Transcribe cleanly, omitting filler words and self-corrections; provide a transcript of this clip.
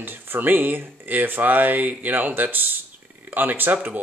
For me, if I, you know, that's unacceptable.